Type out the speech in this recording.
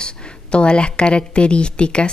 Todas las características.